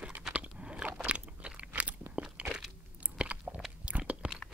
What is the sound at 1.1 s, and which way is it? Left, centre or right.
Crunch, right.